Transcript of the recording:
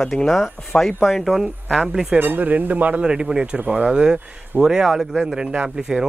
பார்த்தீங்கன்னா 5.1 ஆம்ப்ளிஃபையர் வந்து ரெண்டு மாடலில் ரெடி பண்ணி வச்சுருக்கோம். அதாவது ஒரே ஆளுக்கு தான் இந்த ரெண்டு ஆம்ப்ளிஃபையரும்.